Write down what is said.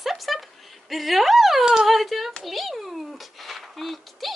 Sopp, sopp. Bra, du var flink. Riktig.